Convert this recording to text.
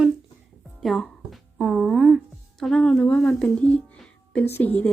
เดี๋ยว อ๋อ ตอนแรกเรานึกว่ามันเป็นที่เป็นสีเลย